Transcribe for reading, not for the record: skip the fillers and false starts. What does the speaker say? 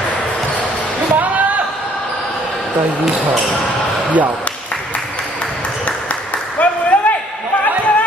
第二球入。喂，回啦喂，快啲啦！